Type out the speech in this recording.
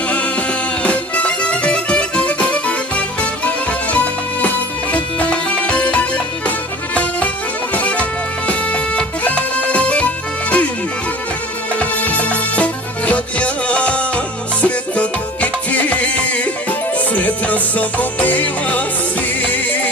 Kad ja sretan i ti sretna samo bila si.